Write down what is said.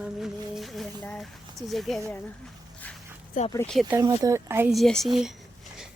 મમ્મીને એરંડા ચી જગ્યાએ વેણા. તો આપણે ખેતરમાં તો આવી ગયા છીએ.